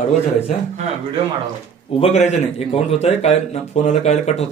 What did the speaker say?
आडवं धरायचं. हा, व्हिडिओ ಮಾಡೋದು. उभं करायचं नाही. हे काउंट होत आहे काय, फोन आला काय कट होत.